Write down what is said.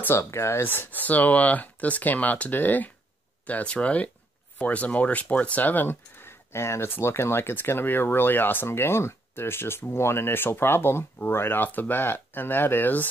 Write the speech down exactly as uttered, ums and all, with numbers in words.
What's up, guys? So, uh, this came out today. That's right, Forza Motorsport seven, and it's looking like it's gonna be a really awesome game. There's just one initial problem right off the bat, and that is